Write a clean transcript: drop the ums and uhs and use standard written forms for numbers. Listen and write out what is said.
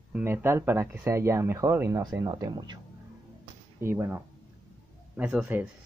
metal para que sea ya mejor y no se note mucho. Y bueno, eso se.